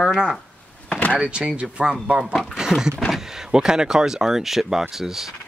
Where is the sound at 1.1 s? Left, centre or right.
Right.